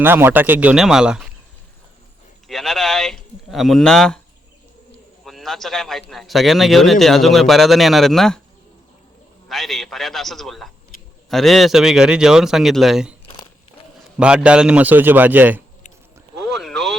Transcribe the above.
ना मोठा केक घेऊन ये मला. येणार आहे. मुन्ना. मुन्नाचं काय माहित नाही. सगळ्यांना घेऊन येते. अजून कोणी पर्यादाने येणार आहेत ना? नाही रे, पर्याद असंच बोलला. अरे, सगळी घरी जेवण सांगितलं आहे. भात, डाळ आणि मसूरची भाजी आहे. हो नो.